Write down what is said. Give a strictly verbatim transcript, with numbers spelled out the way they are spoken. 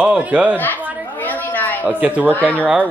Oh, good. That's really nice. I'll get to work on your art.